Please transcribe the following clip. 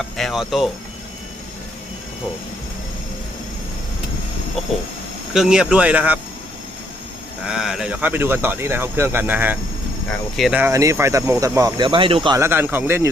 แอร์ออโต้ โอ้โห โอ้โห เครื่องเงียบด้วยนะครับ เดี๋ยวค่อยไปดูกันต่อที่ในห้องเครื่องกันนะฮะ โอเคนะฮะอันนี้ไฟตัดหมอกเดี๋ยวมาให้ดูก่อนแล้วกันของเล่นอยู่